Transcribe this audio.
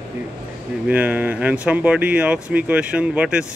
And somebody asks me question, what is